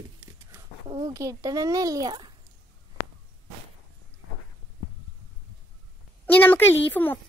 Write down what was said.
ഓ, കിട്ടണമെന്നില്ല. ഇനി നമുക്ക് ലീഫ് മൊത്തം.